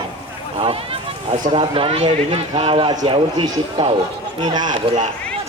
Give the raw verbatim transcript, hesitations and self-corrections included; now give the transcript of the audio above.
เอาเอาสำหรับน้องเนี่ยได้ยินข่าวว่าเสียวันที่สิบเก้ามีนาพุ่นละ